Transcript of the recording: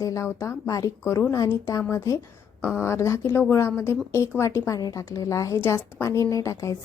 होता बारीक करून आणि त्यामध्ये अर्धा किलो गुळामध्ये 1 वाटी पाणी टाकलेलं आहे. जास्त पाणी नाही टाकायचं.